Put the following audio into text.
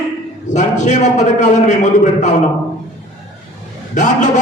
సంక్షేమ పథకాలను మేము ముందు పెడతా ఉన్నాం. దాంట్లో.